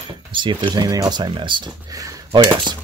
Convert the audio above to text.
Let's see if there's anything else I missed. Oh yes.